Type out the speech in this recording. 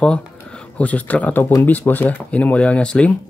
Khusus truk ataupun bis bos ya. Ini modelnya slim.